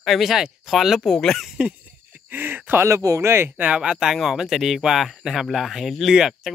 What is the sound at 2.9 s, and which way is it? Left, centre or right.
Speech, right.